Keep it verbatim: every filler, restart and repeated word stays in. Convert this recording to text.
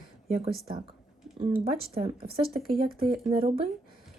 Якось так. М, Бачите, все ж таки, як ти не роби,